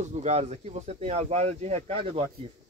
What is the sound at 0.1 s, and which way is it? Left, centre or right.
Speech, right.